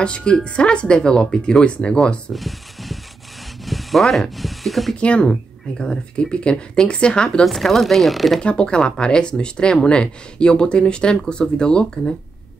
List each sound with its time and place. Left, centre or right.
0.0 s speech: left
2.3 s a sound: centre
3.6 s speech: centre
5.0 s speech: left
7.4 s speech: centre
8.4 s speech: left